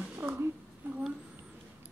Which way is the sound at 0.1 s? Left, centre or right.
Right.